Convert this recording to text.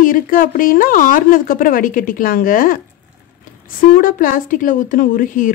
இருக்குது அப்படின்னா ஆறுனதுக்கப்புறம் வடிகட்டிக்கலாங்க. சூடாக பிளாஸ்டிக்கில் ஊற்றுன உருகி.